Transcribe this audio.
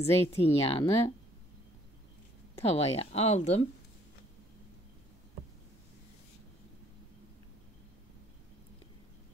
Zeytinyağını tavaya aldım.